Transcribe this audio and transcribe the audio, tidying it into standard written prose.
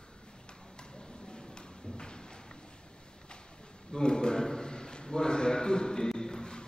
Dunque, buonasera a tutti.